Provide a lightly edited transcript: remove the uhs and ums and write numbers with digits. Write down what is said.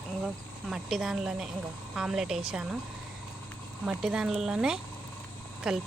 ఇంకో మట్టి దానిలోనే ఇంకో ఆమ్లెట్ వేసాను, మట్టి దానిలోనే కలిపి.